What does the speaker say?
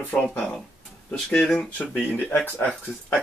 The front panel. The scaling should be in the x-axis.